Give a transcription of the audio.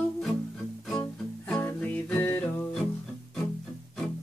I'd leave it all.